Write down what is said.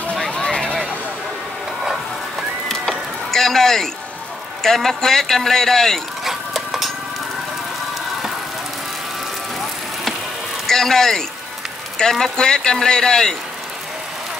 Kem đây, kem móc quế, kem lê đây. Kem đây, kem móc quế, kem lê đây.